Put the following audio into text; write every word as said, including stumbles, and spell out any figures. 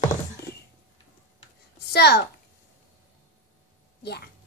So, yeah.